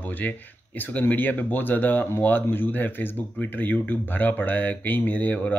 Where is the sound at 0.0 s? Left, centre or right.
Left.